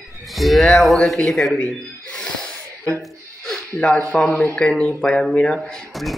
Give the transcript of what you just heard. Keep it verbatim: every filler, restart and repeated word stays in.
ये हो गया किल इफेक्ट भी। लास्ट फॉर्म में कर नहीं पाया मेरा।